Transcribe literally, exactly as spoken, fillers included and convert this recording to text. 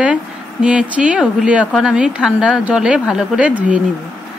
নিয়েছি, ওগুলি এখন আমি ঠান্ডা জলে ভালো করে ধুয়ে নিব।